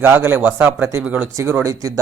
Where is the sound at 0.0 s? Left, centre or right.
Right.